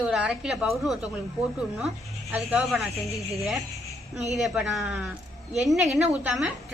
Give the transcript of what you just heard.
ஒரு அரை kilo powder ஒருத்தவங்களுக்கு போட்டு விடணும். அதுக்காக இப்போ நான் செஞ்சுக்கிட்டு இருக்கிறேன். இதை இப்போ நான் எண்ணெய் ஊற்றாமல்.